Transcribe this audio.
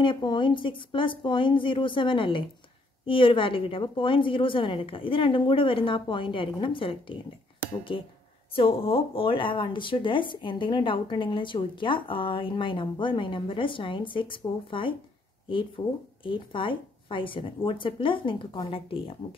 0.6 plus 0.07 അല്ലേ ഈ ഒരു വാല്യൂ കിട്ടുക. അപ്പോൾ 0.07 എടുക്കുക. ഇത് രണ്ടും കൂടെ വരുന്ന ആ പോയിന്റ് ആയിരിക്കണം സെലക്ട് ചെയ്യേണ്ടത്. Okay, so hope all have understood this. എന്തെങ്കിലും ഡൗട്ട് ഉണ്ടെങ്കിൽ ചോദിക്കുക in my number. My number is 9645848557. വാട്സപ്പിൽ നിങ്ങൾക്ക് കോൺടാക്ട് ചെയ്യാം. ഓക്കെ.